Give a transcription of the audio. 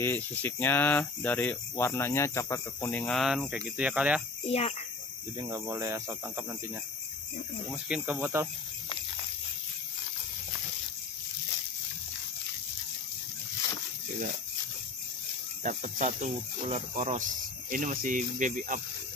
Sisiknya dari warnanya coklat kekuningan kayak gitu ya kali ya? Iya. Jadi nggak boleh asal tangkap nantinya. Masukin ke botol. Juga dapat satu ular koros. Ini masih baby up.